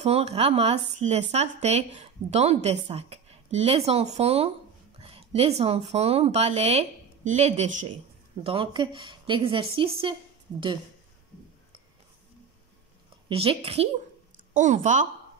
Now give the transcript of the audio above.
Ramasse les saletés dans des sacs. Les enfants balayent les déchets. Donc, l'exercice 2. J'écris, on va.